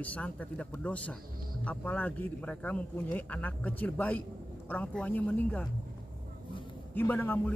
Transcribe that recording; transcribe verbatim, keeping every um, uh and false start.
Disantet tidak berdosa. Apalagi mereka mempunyai anak kecil bayi, orang tuanya meninggal. Gimana nggak mulia?